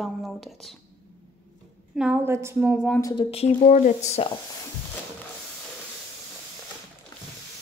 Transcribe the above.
Download it. Now let's move on to the keyboard itself.